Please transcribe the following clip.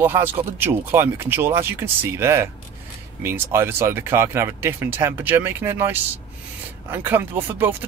Has got the dual climate control, as you can see there. It means either side of the car can have a different temperature, making it nice and comfortable for both the